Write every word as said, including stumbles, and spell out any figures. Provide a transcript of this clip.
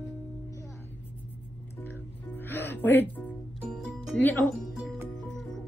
Wait. Yeah, oh.